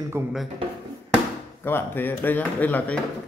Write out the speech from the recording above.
Cùng đây. Các bạn thấy đây nhá, đây là cái.